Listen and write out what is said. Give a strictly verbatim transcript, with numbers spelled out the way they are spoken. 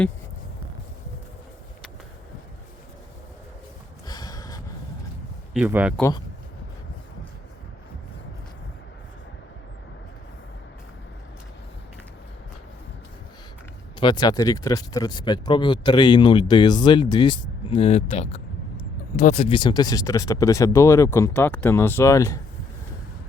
Івеко. двадцятий рік, триста тридцять п'ять пробігу, три нуль дизель, двісті, е, так, двадцять вісім тисяч триста п'ятдесят доларів. Контакти, на жаль.